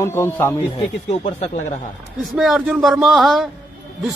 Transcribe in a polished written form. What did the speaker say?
कौन कौन शामिल है? किसके किसके ऊपर शक लग रहा है? इसमें अर्जुन वर्मा है।